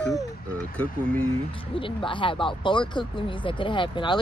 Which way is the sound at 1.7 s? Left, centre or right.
Centre.